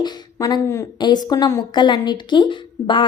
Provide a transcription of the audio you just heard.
మనం వేసుకున్న ముక్కలన్నిటికీ బాగా.